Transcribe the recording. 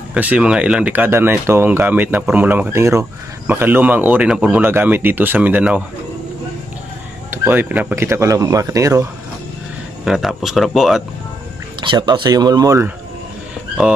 Kasi mga ilang dekada na itong gamit na formula mga katingero. Makalumang uri ng formula gamit dito sa Mindanao. Ito po ay pinapakita ko lang mga katingero. Natapos ko na po at shout out sa iyo, Mulmul.